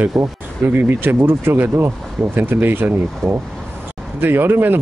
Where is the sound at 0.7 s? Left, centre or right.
Right.